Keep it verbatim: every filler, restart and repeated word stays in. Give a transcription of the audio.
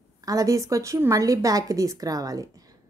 అలా తీసుకొచ్చి మళ్ళీ బ్యాక్ తీసుకురావాలి.